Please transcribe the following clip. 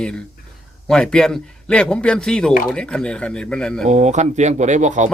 ห่วยเปลี่ยนเลขผมเปลี่ยนสี่ตัวบนนี้คันนี้มันนั่นน่ะ โอ้ขั้นเสียงตัวใดบ่เขา